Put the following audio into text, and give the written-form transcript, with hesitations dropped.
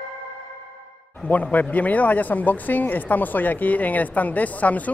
Bueno, pues bienvenidos a Just Unboxing. Estamos hoy aquí en el stand de Samsung.